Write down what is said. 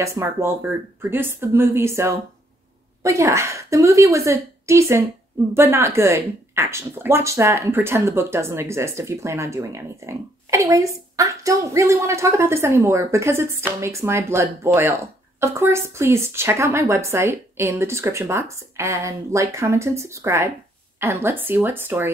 Mark Wahlberg produced the movie, so. But yeah, the movie was a decent, but not good action flick. Watch that and pretend the book doesn't exist if you plan on doing anything. Anyways, I don't really want to talk about this anymore because it still makes my blood boil. Of course, please check out my website in the description box and like, comment, and subscribe. And let's see what story